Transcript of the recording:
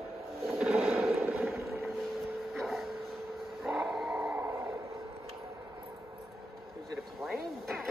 Is it a plane?